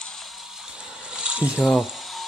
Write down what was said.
Ja.